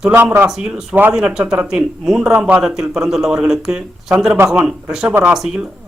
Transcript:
துலாம் ராசியில் சுவாதி நட்சத்திரத்தின் 3ஆம் பாதத்தில் பிறந்துள்ளவர்களுக்கு சந்திர பகவான் ரிஷப ராசியில்